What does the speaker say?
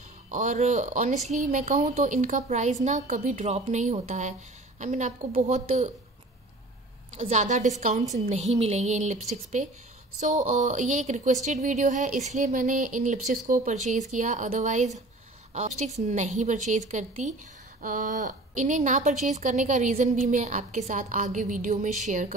और ऑनेस्टली मैं कहूँ तो इनका प्राइस ना कभी ड्रॉप नहीं होता है। I mean आपको बहुत ज़्यादा डिस्काउंट्स नहीं मिलेंगे इन लिपस्टिक्स पे। सो ये एक रिक्वेस्टेड वीडियो है, इसलिए मैंने इन लिपस्टिक्स को परचेज़ किया, अदरवाइज़ लिपस्टिक्स नहीं परचेज़ करती। इन्हें ना परचेज़ करने का रीज़न भी मैं आपके साथ आगे वीडियो में शेयर।